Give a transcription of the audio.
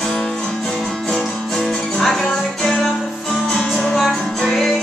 I gotta get off the phone so I can pay.